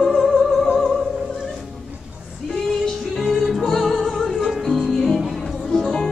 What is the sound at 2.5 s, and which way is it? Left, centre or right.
Music, centre.